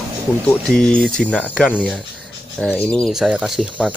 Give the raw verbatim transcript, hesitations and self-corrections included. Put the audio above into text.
untuk dijinakkan ya. Nah, ini saya kasih makan.